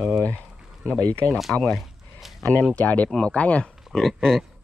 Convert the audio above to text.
Rồi, nó bị cái nọc ong rồi. Anh em chờ điệp một cái nha.